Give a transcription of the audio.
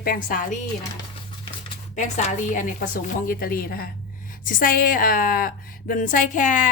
แป้งสาลี่นะคะ แป้งสาลีอเนกประสงค์ของอิตาลีนะคะ สิใส่ เดินใส่แค่